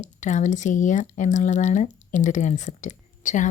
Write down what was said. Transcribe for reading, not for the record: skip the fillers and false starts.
Travel ചെയ്യുക എന്നുള്ളതാണ് എന്റെ ഒരു കൺസെപ്റ്റ്.